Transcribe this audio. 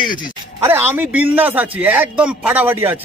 আরে আমি বিন্দাস আছি, একদম ফাটাফাটি আছি।